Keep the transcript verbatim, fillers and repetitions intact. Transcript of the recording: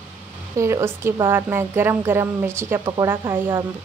फिर उसके बाद मैं गरम गरम मिर्ची का पकौड़ा खाई और।